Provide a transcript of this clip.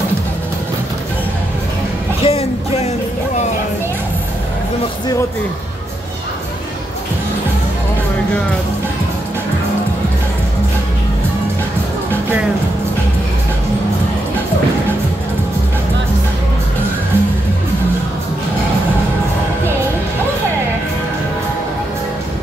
כן, כן, וואי. זה מחזיר אותי. Oh my God. כן. Game over.